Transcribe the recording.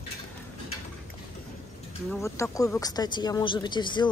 Ну, вот такой бы, кстати, я, может быть, и взяла.